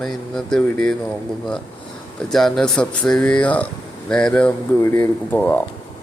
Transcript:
ഇന്നത്തെ വീഡിയോ നോക്കുന്നത്. Channel subscribe ചെയ്യുക. നേരെ നമുക്ക് വീഡിയോയിലേക്ക് പോകാം.